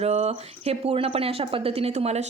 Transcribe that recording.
हे पूर्णपणे अशा पद्धतीने तुम्हाला.